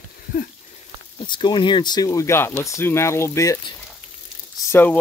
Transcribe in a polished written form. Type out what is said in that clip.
Let's go in here and see what we got. Let's zoom out a little bit. So